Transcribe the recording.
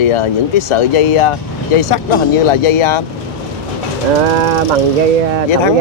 Thì những cái sợi dây sắt đó hình như là dây bằng dây thắng.